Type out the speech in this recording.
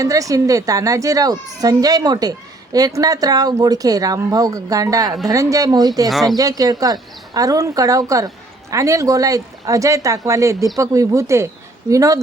Shinde, Tanaji Raut, Sanjay Mote, Eknathrao Bodkhe, Rambhau Ganda, Dhananjay Mohite, Sanjay Kelkar, Arun Kadavkar, Anil Golayat, Ajay Takwale, Deepak Vibhute, Vinod.